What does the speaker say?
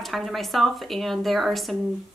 Time to myself, and there are some